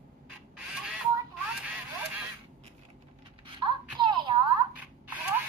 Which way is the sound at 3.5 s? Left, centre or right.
Centre.